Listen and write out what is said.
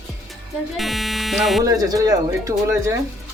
না, ভুল হয়েছে, চলে যাও, একটু ভুল হয়েছে।